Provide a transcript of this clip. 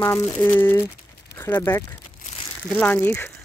Mam chlebek dla nich.